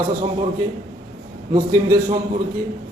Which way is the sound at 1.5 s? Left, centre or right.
Centre.